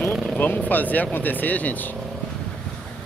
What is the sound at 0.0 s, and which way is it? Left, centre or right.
Speech, left.